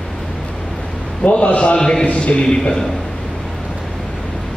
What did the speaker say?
बहुत आसान है किसी के लिए भी करना।